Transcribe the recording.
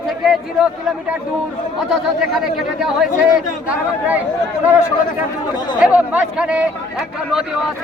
থেকে 0 কিলোমিটার দূর, অথচ যেখানে কেটে দেওয়া হয়েছে তার প্রায় 15-16 মিটার দূর এবং মাঝখানে একটা নদীও আছে।